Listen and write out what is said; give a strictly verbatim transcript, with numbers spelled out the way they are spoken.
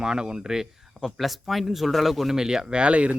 ஒன்று. அப்போ ப்ளஸ் பாயிண்ட்னு சொல்கிற அளவுக்கு ஒன்றுமே இல்லையா? வேலை.